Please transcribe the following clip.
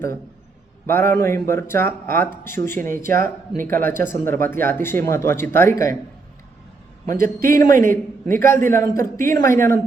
12 नोव्हेंबरच्या आत शिवसेनेच्या निकालाच्या संदर्भातली अतिशय महत्त्वाची तारीख आहे. म्हणजे 3 महिने निकाल दिल्यानंतर 3 महिन्यानंतर.